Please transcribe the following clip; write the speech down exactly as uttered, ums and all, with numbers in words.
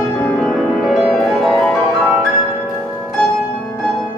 (no speech)